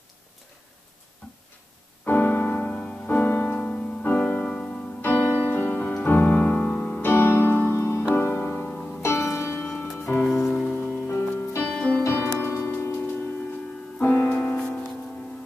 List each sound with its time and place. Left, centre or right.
1.2 s tick-tock: centre
2.0 s piano: left
4.2 s music: left
8.6 s music: centre
9.0 s music: left
11.6 s music: centre
12.0 s music: left
12.4 s music: left
14.0 s music: left
14.4 s music: centre